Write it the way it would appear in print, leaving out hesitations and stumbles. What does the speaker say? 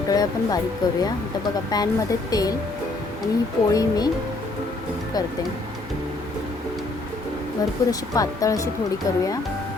आपण बारीक करूया. आता बघा, पॅनमध्ये तेल आणि ही पोळी मी करते. भरपूर अशी पातळ अशी थोडी करूया.